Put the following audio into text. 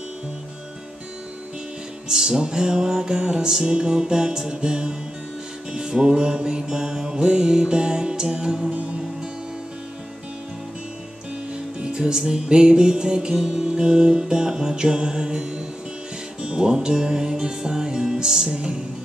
And somehow I got a signal back to them before I made my way back down, because they may be thinking about my drive and wondering if I am sane.